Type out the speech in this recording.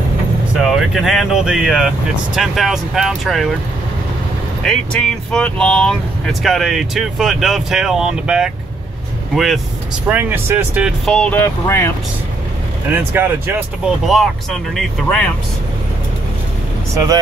So it can handle the, it's 10,000 pound trailer, 18 foot long. It's got a 2-foot dovetail on the back with spring assisted fold up ramps, and it's got adjustable blocks underneath the ramps so